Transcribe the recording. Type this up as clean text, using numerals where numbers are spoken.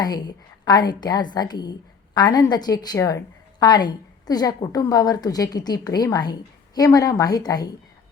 आहे आणि त्या जागी आनंदाचे क्षण आणि तुझ्या कुटुंबावर तुझे किती प्रेम आहे हे मला माहीत आहे.